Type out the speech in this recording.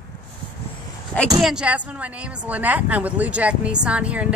Again, Jasmine, my name is Lynette, and I'm with Lujack Nissan here in